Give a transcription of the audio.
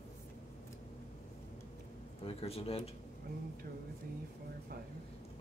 How many cards in hand? 1, 2, 3, 4, 5.